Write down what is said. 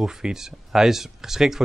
Fiets. Hij is geschikt voor